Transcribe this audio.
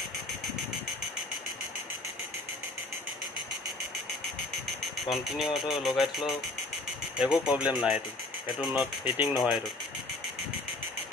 Continue এইটো লগাই থ'লেও একো প্ৰব্লেম নাই। এইটো not heating নহয় এইটো।